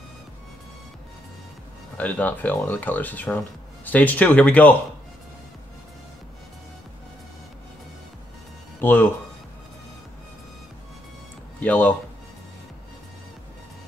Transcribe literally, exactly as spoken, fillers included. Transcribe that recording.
I did not fail one of the colors this round. Stage two, here we go. Blue. Yellow.